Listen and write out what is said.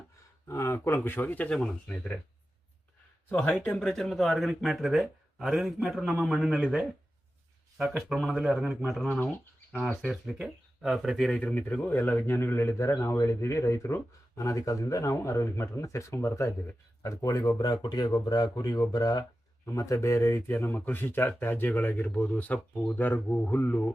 ಕೂಲಂಕುಷವಾಗಿ ಚರ್ಚೆ ಮಾಡೋಣ ಸ್ನೇಹಿತರೆ. So high temperature ಮತ್ತು ಆರ್ಗಾನಿಕ್ ಮ್ಯಾಟ್ರ್ ಇದೆ. ಆರ್ಗಾನಿಕ್ ಮ್ಯಾಟ್ರ್ ನಮ್ಮ ಮಣ್ಣಿನಲ್ಲಿದೆ. ಸಾಕಷ್ಟು ಪ್ರಮಾಣದಲ್ಲಿ ಆರ್ಗಾನಿಕ್ ಮ್ಯಾಟ್ರನ್ನ ನಾವು ಸೇರಿಸಲಿಕ್ಕೆ ಪ್ರತಿ ರೈತರ ಮಿತ್ರರಿಗೂ ಎಲ್ಲ ವಿಜ್ಞಾನಿಗಳು ಹೇಳಿದ್ದಾರೆ, ನಾವು ಹೇಳಿದ್ದೀವಿ. ರೈತರು ಅನಾದಿ ಕಾಲದಿಂದ ನಾವು ಆರ್ಗಾನಿಕ್ ಮ್ಯಾಟ್ರನ್ನ ಸೇರಿಸ್ಕೊಂಡು ಬರ್ತಾ ಇದ್ದೀವಿ. ಅದು ಕೋಳಿ ಗೊಬ್ಬರ, ಕೊಟ್ಟಿಗೆ ಗೊಬ್ಬರ, ಕುರಿ ಗೊಬ್ಬರ, ಮತ್ತು ಬೇರೆ ರೀತಿಯ ನಮ್ಮ ಕೃಷಿ ತ್ಯಾಜ್ಯಗಳಾಗಿರ್ಬೋದು, ಸೊಪ್ಪು, ದರ್ಗು, ಹುಲ್ಲು.